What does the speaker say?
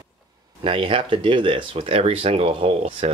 Now you have to do this with every single hole. So